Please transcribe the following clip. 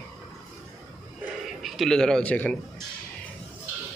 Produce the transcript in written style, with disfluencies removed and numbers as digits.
তুলে ধরা হয়েছে এখানে।